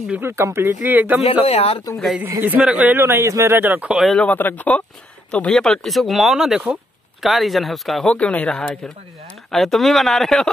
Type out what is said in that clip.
बिल्कुल कम्प्लीटली एकदम। येलो यार तुम गई इसमें रखो, येलो नहीं, इसमें रेड रखो, येलो मत रखो। तो भैया इसको घुमाओ ना, देखो क्या रीजन है उसका, हो क्यों नहीं रहा है फिर। अरे तुम ही बना रहे हो।